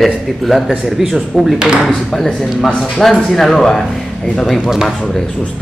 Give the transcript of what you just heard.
Titular de Servicios Públicos Municipales en Mazatlán, Sinaloa. Ahí nos va a informar sobre sus